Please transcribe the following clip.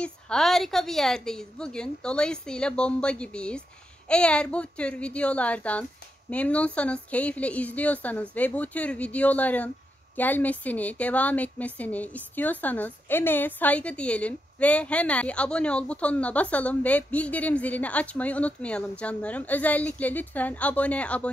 Harika bir yerdeyiz bugün. Dolayısıyla bomba gibiyiz. Eğer bu tür videolardan memnunsanız, keyifle izliyorsanız ve bu tür videoların gelmesini, devam etmesini istiyorsanız emeğe saygı diyelim ve hemen abone ol butonuna basalım ve bildirim zilini açmayı unutmayalım canlarım. Özellikle lütfen abone, abone.